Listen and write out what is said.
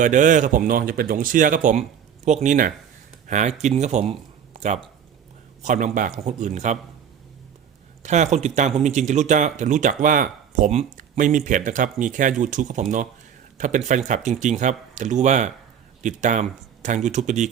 เด้อครับผมเนาะอย่าไปหลงเชื่อครับผม พวกนี้น่ะ หากินครับผมกับ ความลำบากของคนอื่นครับ ถ้าคนติดตามผมจริงๆจะรู้จักว่าผมไม่มีเพจนะครับ มีแค่ YouTube ครับผมเนาะถ้าเป็นแฟนคลับจริง ๆ ครับ จะรู้ว่าติดตามทาง YouTube จะดี